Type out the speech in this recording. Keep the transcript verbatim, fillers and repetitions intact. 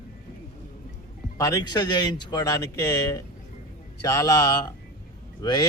పరీక్ష చేయించుకోవడానికే చాలా వ్యయ.